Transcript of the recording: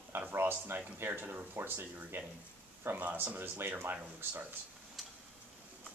Out of Ross tonight compared to the reports that you were getting from some of his later minor league starts?